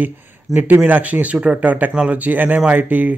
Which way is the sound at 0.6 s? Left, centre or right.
Right.